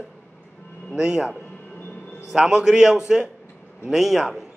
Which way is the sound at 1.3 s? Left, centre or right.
Left.